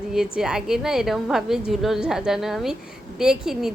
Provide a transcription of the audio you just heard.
সাজিয়েছে। আগে না এরমভাবে ঝুলন সাজানো আমি দেখিনি।